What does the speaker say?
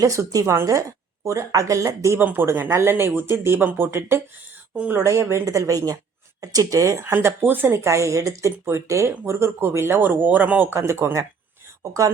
சுற்றி வாங்க. ஒரு அகல்ல தீபம் போடுங்க. நல்லெண்ணெய் ஊற்றி தீபம் போட்டுட்டு உங்களுடைய வேண்டுதல் வைங்க. வச்சுட்டு அந்த பூசணிக்காயை எடுத்துகிட்டு போயிட்டு முருகர் கோவிலில் ஒரு ஓரமாக உட்காந்துக்கோங்க. உட்காந்து.